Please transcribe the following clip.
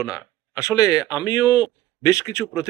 না। আসলে আমিও বেশ কিছু।